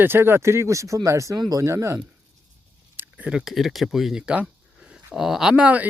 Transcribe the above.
제가 드리고 싶은 말씀은 뭐냐면 이렇게 보이니까 아마.